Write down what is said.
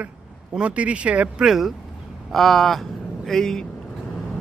29শে April এই।